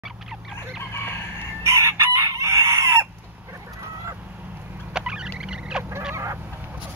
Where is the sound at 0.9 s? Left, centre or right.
Left.